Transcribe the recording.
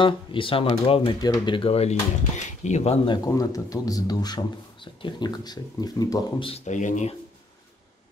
И самое главное, первая береговая линия. И ванная комната тут с душем. Сантехника, кстати, в неплохом состоянии.